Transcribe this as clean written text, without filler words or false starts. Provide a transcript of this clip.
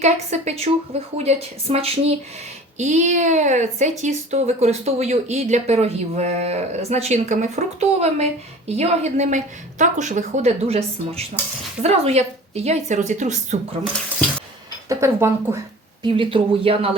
Кекси печу, виходять смачні. І це тісто використовую і для пирогів з начинками фруктовими, ягідними. Також виходить дуже смачно. Зразу я яйця розітру з цукром. Тепер в банку півлітрову я налию.